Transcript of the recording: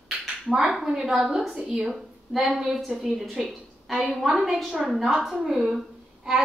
Mark when your dog looks at you, then move to feed a treat. Now you want to make sure not to move as